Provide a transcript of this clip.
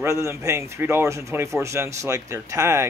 Rather than paying $3.24 like their tag.